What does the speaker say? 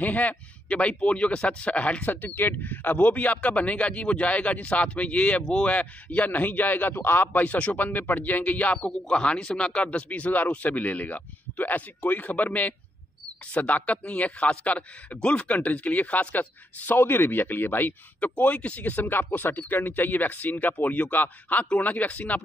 हैं कि भाई पोलियो के साथ हेल्थ सर्टिफिकेट वो भी आपका बनेगा जी, वो जाएगा जी साथ में, ये है वो है, या नहीं जाएगा तो आप भाई शशोपंद में पड़ जाएंगे, या आपको कोई कहानी सुनाकर 10-20 हज़ार उससे भी ले लेगा। तो ऐसी कोई खबर में सदाकत नहीं है, खासकर गुल्फ कंट्रीज़ के लिए, खासकर सऊदी अरेबिया के लिए भाई। तो कोई किसी किस्म का आपको सर्टिफिकेट नहीं चाहिए वैक्सीन का, पोलियो का। हाँ, कोरोना की वैक्सीन आप।